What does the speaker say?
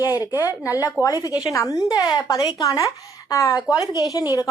இருக்குது. நல்ல குவாலிஃபிகேஷன், அந்த பதவிக்கான குவாலிஃபிகேஷன் இருக்கணும்.